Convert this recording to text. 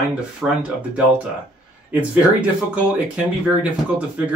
The front of the Delta. It's very difficult. It can be very difficult to figure